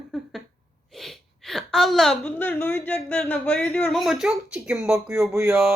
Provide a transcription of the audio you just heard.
Allah, bunların oyuncaklarına bayılıyorum ama çok çirkin bakıyor bu ya.